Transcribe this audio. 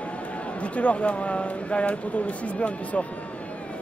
Dites-leur derrière le poteau, le 6 blanc qui sort.